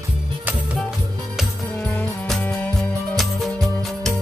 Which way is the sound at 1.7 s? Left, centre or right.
Left.